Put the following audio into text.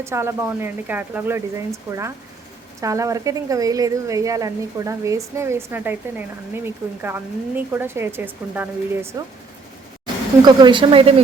చాలా బాగున్నాయండి క్యాటలాగ్లో డిజైన్స్ కూడా. చాలా వరకు అయితే ఇంకా వేయలేదు, వేయాలి అన్నీ కూడా. వేసినట్టయితే నేను అన్నీ మీకు ఇంకా అన్నీ కూడా షేర్ చేసుకుంటాను వీడియోస్. ఇంకొక విషయం అయితే మీకు.